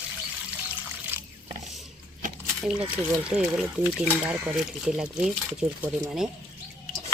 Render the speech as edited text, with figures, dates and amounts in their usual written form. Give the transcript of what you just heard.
এগুলো কি বলতো, এগুলো 2-3 বার করে ধুতে লাগবে প্রচুর পরিমাণে।